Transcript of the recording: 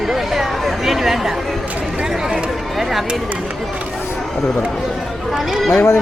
അവിയൽ വേണ്ട, വേറെ അവിയൽ. പതുക്കെ പതുക്കെ. മതി മതി.